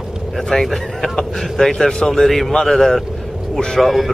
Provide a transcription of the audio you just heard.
Jag tänkte eftersom det rimmade där, Orsa och